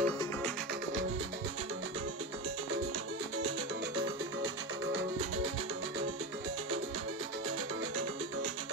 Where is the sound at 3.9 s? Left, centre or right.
Right.